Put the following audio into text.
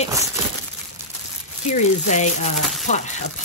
Next, here is a pot.